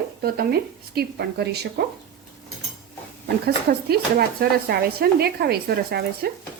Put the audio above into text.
તો તમે સ્કીપ પણ કરી શકો, પણ ખસખસથી સ્વાદ સરસ આવે છે અને દેખાવે સરસ આવે છે.